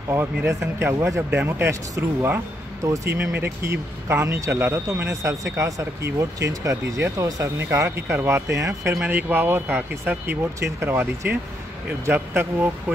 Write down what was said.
और मेरे संग क्या हुआ, जब डेमो टेस्ट शुरू हुआ तो उसी में मेरे की काम नहीं चल रहा था, तो मैंने सर से कहा sir keyboard change कर दीजिए, तो सर ने कहा कि करवाते हैं। फिर मैंने एक बार और कहा कि sir keyboard change करवा दीजिए, जब तक वो कोई।